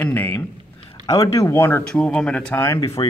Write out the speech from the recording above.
And name. I would do one or two of them at a time before you